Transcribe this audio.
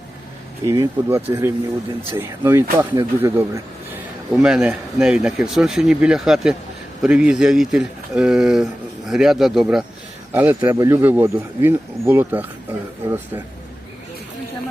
І він по 20 гривень один цей. Ну, він пахне дуже добре. У мене навіть на Херсонщині біля хати привіз я вітель, гряда добра, але треба, любить воду. Він в болотах росте.